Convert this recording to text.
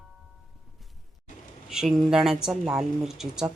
शेंगदाण्याचा लाल मिरचीचा.